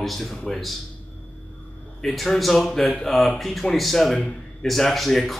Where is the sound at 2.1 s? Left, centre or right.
Centre.